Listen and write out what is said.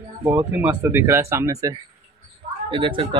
बहुत ही मस्त दिख रहा है सामने से, ये देख सकते हो।